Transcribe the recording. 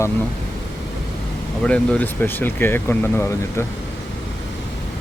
വന്നു. അവിടെ എന്തോ ഒരു സ്പെഷ്യൽ കേക്ക് ഉണ്ടെന്ന് പറഞ്ഞിട്ട്.